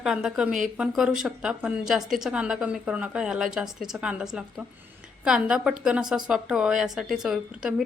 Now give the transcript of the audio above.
कांदा कमी पण करू शकता, पण जास्तीचा कांदा कमी करू नका, ह्याला जास्तीचा कांदाच लागतो. कांदा पटकन असा सॉफ्ट व्हावा यासाठी चवीपुरतं मीठ.